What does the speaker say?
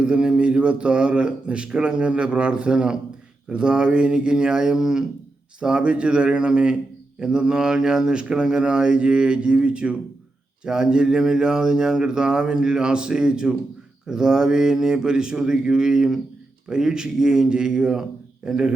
കീർത്തനം 26. നിഷ്കളങ്കന്റെ പ്രാർത്ഥന. കർത്താവേ, എനിക്ക് ന്യായം സ്ഥാപിച്ചു തരണമേ, എന്തെന്നാൽ ഞാൻ നിഷ്കളങ്കനായി ജീവിച്ചു. ചാഞ്ചല്യമില്ലാതെ ഞാൻ കർത്താവിൽ ആശ്രയിച്ചു. കർത്താവേ, എന്നെ പരിശോധിക്കുകയും പരീക്ഷിക്കുകയും ചെയ്യുക. എന്റെ.